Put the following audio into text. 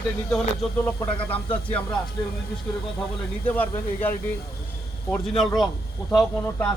নিতে হলে 14 লক্ষ টাকা দাম চাচ্ছি আমরা, আসলে 19-20 করে কথা বলে নিতে পারবেন। এই গাড়িটি অরিজিনাল রং, কোথাও কোনো টাচ।